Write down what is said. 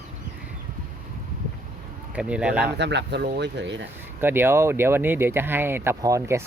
ก็นี่แหละเรา ตัวนั้นมันสำหรับ slow เฉยๆนะ ก็เดี๋ยววันนี้เดี๋ยวจะให้ตาพรแก